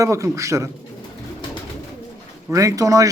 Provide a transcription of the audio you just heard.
Bakın kuşların. Renk tonaj.